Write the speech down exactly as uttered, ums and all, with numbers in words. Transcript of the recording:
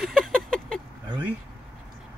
Are we?